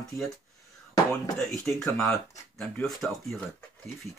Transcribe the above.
Und ich denke mal, dann dürfte auch Ihre Tefi.